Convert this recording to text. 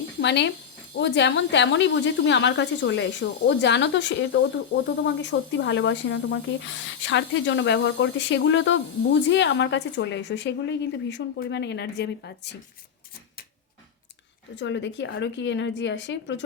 মানে ও যেমন তেমনই বুঝে তুমি আমার কাছে চলে এসো। ও জানো তো, ও তো তোমাকে সত্যি ভালোবাসে না, তোমাকে স্বার্থের জন্য ব্যবহার করতে, সেগুলো তো বুঝে আমার কাছে চলে এসো। সেগুলোই কিন্তু ভীষণ পরিমাণে এনার্জি আমি পাচ্ছি। তো চলো দেখি আরও কি এনার্জি আসে। প্রচুর।